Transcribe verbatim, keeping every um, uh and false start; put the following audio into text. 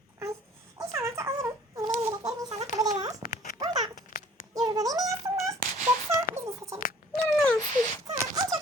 Ay, inşallah da olurum. Yani benim dileklerim inşallah kabul eder. Bu arada yorumlara mı yazsınlar yoksa biz mi seçelim? Yorumlara yazsın. Tamam, en çok.